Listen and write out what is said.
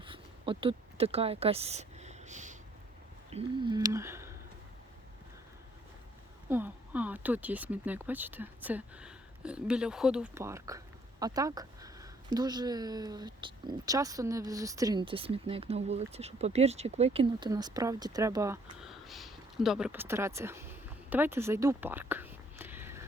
Отут така якась. О, тут є смітник, бачите? Це біля входу в парк. А так дуже часто не зустрінете смітник на вулиці, щоб папірчик викинути, насправді треба добре постаратися. Давайте зайду в парк.